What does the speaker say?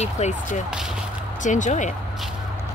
Place to enjoy it.